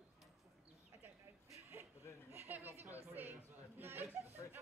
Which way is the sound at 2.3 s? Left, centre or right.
Right.